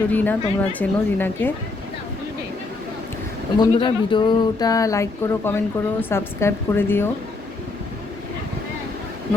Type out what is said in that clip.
রিনা, তোমরা চেনো রিনাকে। বন্ধুরা, ভিডিওটা লাইক করো, কমেন্ট করো, সাবস্ক্রাইব করে দিও।